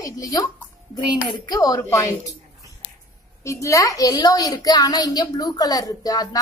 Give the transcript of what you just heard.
இதுலயும் கிரீன் இருக்கு, ஒரு பாயிண்ட். இதுல எல்லோ இருக்கு, ஆனா இங்க ப்ளூ கலர் இருக்கு, அதனால.